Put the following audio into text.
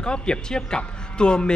ก็เปรียบเทียบกับตัว